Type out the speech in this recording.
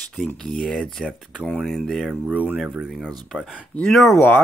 Stinky heads have to go in there and ruin everything else. But you know what?